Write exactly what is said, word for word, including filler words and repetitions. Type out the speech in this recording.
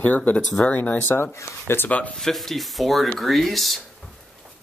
Here, but it's very nice out. It's about fifty-four degrees.